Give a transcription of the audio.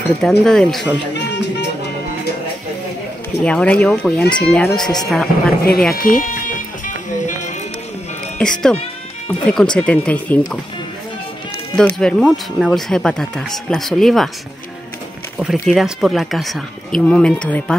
Disfrutando del sol. Y ahora yo voy a enseñaros esta parte de aquí. Esto, 11,75. Dos vermuts, una bolsa de patatas, las olivas ofrecidas por la casa y un momento de paz.